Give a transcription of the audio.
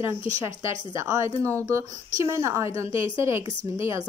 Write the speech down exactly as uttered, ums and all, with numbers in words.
Ki, şərtlər sizə aydın oldu. Kimə nə aydın deyilsə, rəy qismində yazar.